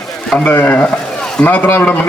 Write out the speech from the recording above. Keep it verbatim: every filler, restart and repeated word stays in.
அந்த அண்ணா திராவிட.